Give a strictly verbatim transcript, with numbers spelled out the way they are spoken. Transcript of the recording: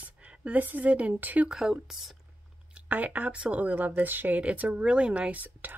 This is it in two coats. I absolutely love this shade. It's a really nice